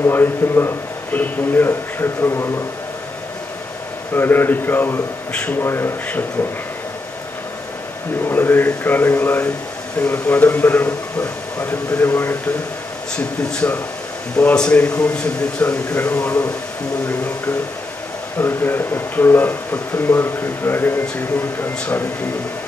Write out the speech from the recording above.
വായിക്കുന്ന ഒരു പുണ്യക്ഷേത്രമാണ് കാനാടിക്കാവ് വിഷ്ണുമായ ക്ഷേത്രം. ഈ വളരെ കാലങ്ങളായി ഞങ്ങൾ പാരമ്പര്യമായിട്ട് സിദ്ധിച്ച ഉപാസനയിൽ കൂടി സിദ്ധിച്ച അനുഗ്രഹമാണ് ഇന്ന് ഞങ്ങൾക്ക് അതൊക്കെ മറ്റുള്ള ഭക്തന്മാർക്ക് കാര്യങ്ങൾ ചെയ്തു കൊടുക്കാൻ സാധിക്കുന്നത്.